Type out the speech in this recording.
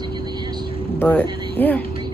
But yeah.